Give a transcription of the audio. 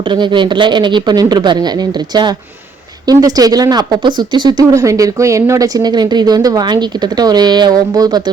விட்ருங்க கிரைண்டரில். எனக்கு இப்போ நின்று பாருங்கள், நின்றுச்சா? இந்த ஸ்டேஜில் நான் அப்பப்போ சுற்றி சுற்றி விட வேண்டியிருக்கும். என்னோட சின்ன கிரைண்டர் இது வந்து வாங்கி கிட்டத்தட்ட ஒரு 9-10.